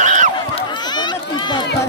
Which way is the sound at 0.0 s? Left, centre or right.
Right.